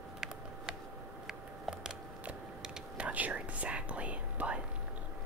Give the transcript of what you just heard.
Not sure exactly, but.